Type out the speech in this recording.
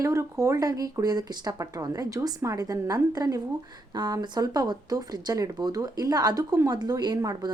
ಕೆಲವರು ಕೋಲ್ಡಾಗಿ ಕುಡಿಯೋದಕ್ಕೆ ಇಷ್ಟಪಟ್ಟರು ಅಂದರೆ ಜ್ಯೂಸ್ ಮಾಡಿದ ನಂತರ ನೀವು ಸ್ವಲ್ಪ ಹೊತ್ತು ಫ್ರಿಜ್ಜಲ್ಲಿ ಇಡ್ಬೋದು. ಇಲ್ಲ ಅದಕ್ಕೂ ಮೊದಲು ಏನು ಮಾಡ್ಬೋದು.